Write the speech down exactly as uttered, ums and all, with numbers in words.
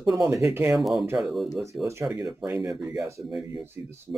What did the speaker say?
Put them on the hit cam. Um, try to let's let's try to get a frame in for you guys so maybe you can see the smoke.